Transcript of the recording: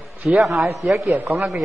เสียหายเสียเกียรติของนักเรียน